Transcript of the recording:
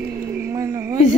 Bueno.